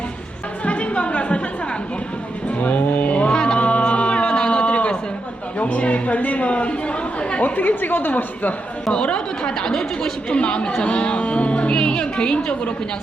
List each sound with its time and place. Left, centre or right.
0.6 s a sound: left
2.6 s mantra: left
3.3 s music: left
3.6 s music: left
5.5 s speech: left
7.4 s a woman's voice: left
8.9 s speech: left